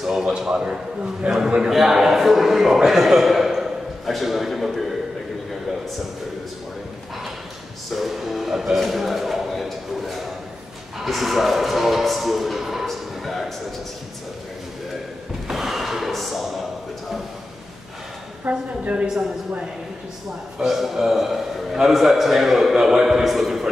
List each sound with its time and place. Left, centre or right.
0.0 s a man's voice: centre
7.9 s music: centre
11.0 s a man's voice: centre
12.8 s a sound: centre
15.4 s thump: centre
18.5 s a woman's voice: centre
19.0 s a man's voice: centre
20.5 s a man's voice: centre